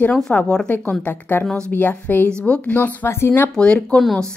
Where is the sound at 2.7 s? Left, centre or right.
Left.